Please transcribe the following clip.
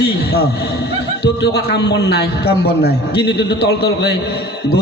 তোৰ তো কাম বন নাই। কাম বন নাই। কিন্তু তল তলকৈ।